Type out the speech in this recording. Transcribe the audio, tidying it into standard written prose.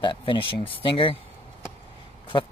That finishing stinger. Clip.